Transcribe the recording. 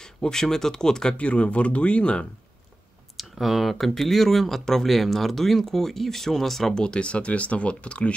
В общем, этот код копируем в Arduino, компилируем, отправляем на Arduino, и все у нас работает. Соответственно, вот подключ.